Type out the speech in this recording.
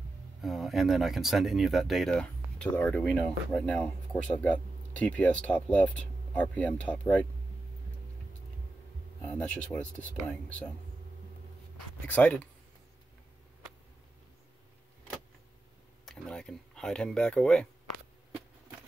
And then I can send any of that data to the Arduino. Right now, of course, I've got TPS top left, RPM top right, and that's just what it's displaying. So excited. And then I can hide him back away.